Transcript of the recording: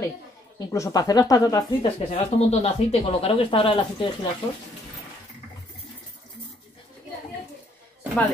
Incluso para hacer las patatas fritas, que se gasta un montón de aceite, con lo caro que está ahora el aceite de girasol. Vale.